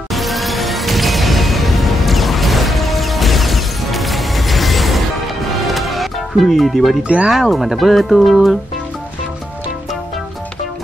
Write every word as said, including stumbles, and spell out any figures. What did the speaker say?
Wih, wadidaw, mantap betul.